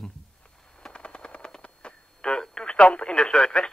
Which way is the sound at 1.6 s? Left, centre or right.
Left.